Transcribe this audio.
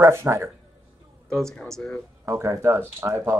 Refsnyder. Does count as a hit. Okay, it does. I apologize.